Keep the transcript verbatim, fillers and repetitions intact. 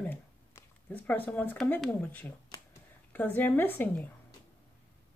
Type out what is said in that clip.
This person wants commitment with you because they're missing you.